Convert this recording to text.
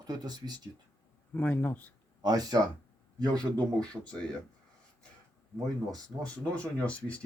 Кто это свистит? Мой нос. Ася. Я вже думав, що це я. Мой нос. Нос у нього свистить.